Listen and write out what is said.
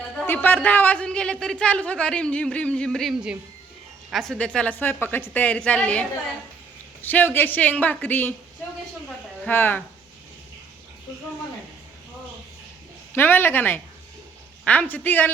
ती पार 10 वाजून गेले तरी चालूच होता रिमझिम रिमझिम रिमझिम. असू दे, चला, स्वयंपाकाची तयारी चालली आहे. शेवगे शेंग भाकरी. हा, मी म्हणलं का नाही आमच्या तिघांना.